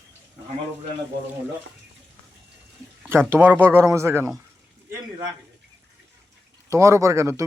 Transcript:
আমার উপরে না গরম হলো। কেন তোমার উপর গরম হয়েছে কেন? এমনি রাখে। তোমার উপর কেন? তুমি?